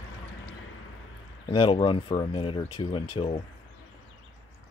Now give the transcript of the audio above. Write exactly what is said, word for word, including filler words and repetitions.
And that'll run for a minute or two until